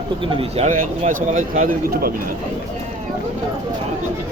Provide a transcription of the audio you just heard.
তো কিনে দিয়েছি, আর একদম সকালে সারাদিন কিছু পাবি না।